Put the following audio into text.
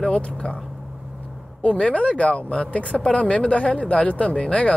É outro carro. O meme é legal, mas tem que separar meme da realidade também, né, galera?